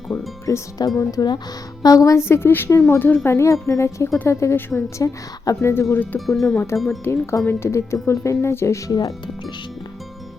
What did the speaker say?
করুন। প্রিয় শ্রোতা বন্ধুরা, ভগবান শ্রীকৃষ্ণের মধুর বাণী আপনারা কে কোথা থেকে শুনছেন, আপনাদের গুরুত্বপূর্ণ মতামত দিন, কমেন্টে লিখতে ভুলবেন না। জয় শ্রী রাধা কৃষ্ণ।